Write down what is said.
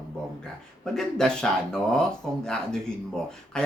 Bongga. Maganda siya, no? Kung aanuhin mo. Kaya